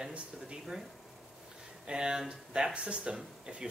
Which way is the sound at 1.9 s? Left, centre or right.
Right.